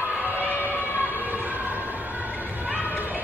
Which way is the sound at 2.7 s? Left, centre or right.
Right.